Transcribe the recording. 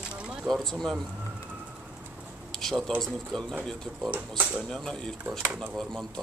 Կարծում եմ, շատ ազնիվ կլիներ, եթե պարոն Օսկանյանը իր պաշտոնավարման